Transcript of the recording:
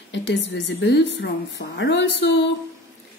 It is visible from far also.